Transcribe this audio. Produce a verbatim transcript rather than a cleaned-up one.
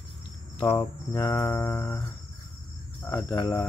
Topnya adalah.